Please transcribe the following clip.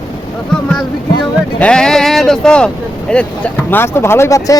মাছ বিক্রি হবে। হ্যাঁ হ্যাঁ হ্যাঁ দোস্ত, এই যে মাছ তো ভালোই পাচ্ছে।